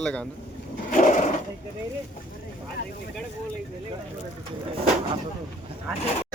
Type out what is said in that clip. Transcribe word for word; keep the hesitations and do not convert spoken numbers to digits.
कांदा.